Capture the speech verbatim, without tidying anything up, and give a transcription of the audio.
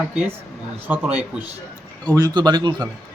Case সতেরো একুশ। অভিযুক্ত বাড়ি কোনখানে?